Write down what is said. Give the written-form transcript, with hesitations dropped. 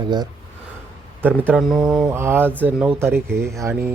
नगर. तर मित्रांनो, आज 9 तारीख आहे आणि.